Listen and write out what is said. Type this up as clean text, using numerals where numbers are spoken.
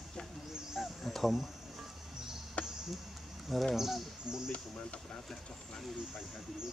ធំអរេ មុននេះប្រហែលសប្តាហ៍ធ្លាក់ចុះខ្លាំងឬបញ្ហាទី1។